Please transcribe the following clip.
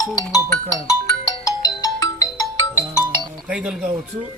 ఇంకో పక్క కైగల్ కావచ్చు.